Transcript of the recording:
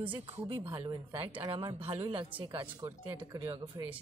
Music খুবই ভালো in fact, আর আমার ভালোই লাগছে কাজ করতে। একটা কোরিওগ্রাফার।